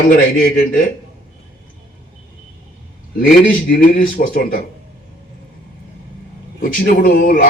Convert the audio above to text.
గారి ఐడియా ఏంటంటే, లేడీస్ డెలివరీస్కి వస్తూ ఉంటారు. వచ్చినప్పుడు.